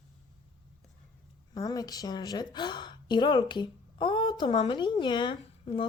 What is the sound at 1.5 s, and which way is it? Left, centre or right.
A woman's voice, centre.